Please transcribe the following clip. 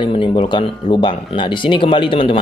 Menimbulkan lubang. Nah, di sini kembali teman-teman.